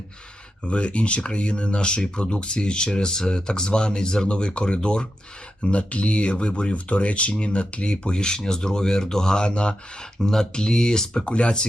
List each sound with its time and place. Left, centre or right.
0.6 s speech: left
6.7 s speech: left
10.2 s speech: centre
10.5 s speech: left
11.3 s speech: left